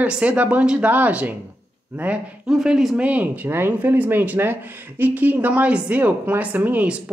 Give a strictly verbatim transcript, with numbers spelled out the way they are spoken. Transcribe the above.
Mercê da bandidagem, né? Infelizmente, né? Infelizmente, né? E que ainda mais eu, com essa minha esposa,